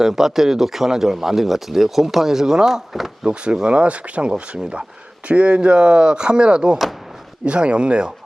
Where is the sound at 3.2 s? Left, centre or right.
Right.